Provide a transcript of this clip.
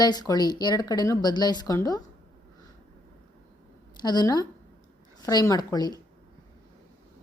ಬದಲಾಯಿಸ್ಕೊಳ್ಳಿ. ಎರಡು ಕಡೆಯೂ ಬದಲಾಯಿಸ್ಕೊಂಡು ಅದನ್ನು ಫ್ರೈ ಮಾಡ್ಕೊಳ್ಳಿ.